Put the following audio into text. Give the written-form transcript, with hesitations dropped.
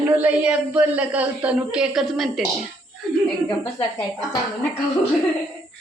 तनूला एक बोललं का तनू केकच म्हणते ते. एकदम बसा, काय ते चांगलं नका.